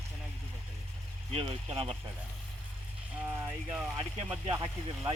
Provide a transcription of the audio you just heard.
ಚೆನ್ನಾಗಿ ಇದು ಬರ್ತಾ ಇದೆ ಸರ್. ಇದು ಚೆನ್ನಾಗಿ ಬರ್ತಾ ಇದೆ. ಈಗ ಅಡಿಕೆ ಮಧ್ಯೆ ಹಾಕಿದಿರಲ್ಲ.